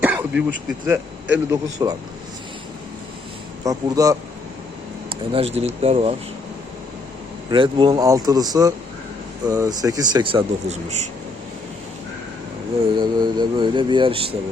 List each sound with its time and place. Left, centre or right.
0.0 s a sound: centre
0.9 s speech: centre
3.6 s speech: centre
5.3 s speech: right
7.5 s speech: right
13.0 s speech: centre